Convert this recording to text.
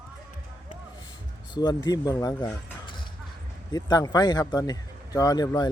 ส่วนทีมเบื้องหลังก็ ติดตั้งไฟครับตอนนี้ จอเรียบร้อย